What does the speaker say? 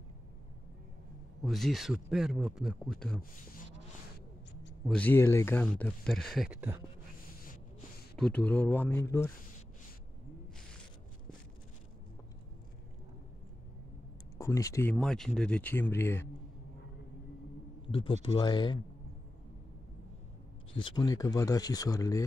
O zi superbă, plăcută, o zi elegantă, perfectă tuturor oamenilor, cu niște imagini de decembrie după ploaie. Se spune că va da și soarele.